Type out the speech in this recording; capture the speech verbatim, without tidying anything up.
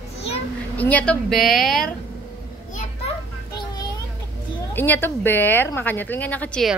Inya tuh bear. Iya tuh telinganya kecil. Inya tuh bear, makanya telinganya kecil.